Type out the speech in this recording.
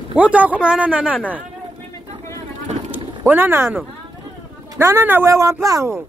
Wotɔ kɔma nana nana. Wo nana no. Nana na wei wɔn paa ho.